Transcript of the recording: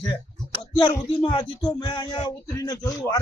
છે. અત્યાર સુધીમાં હજી તો મેં અહીંયા ઉતરીને જોયું.